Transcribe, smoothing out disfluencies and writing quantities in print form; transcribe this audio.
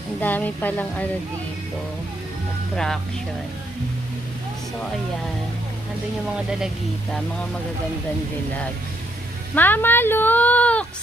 Ang dami palang ano dito, attraction. So, ayan. Andun yung mga dalagita, mga magagandang dilag. Mama Lux!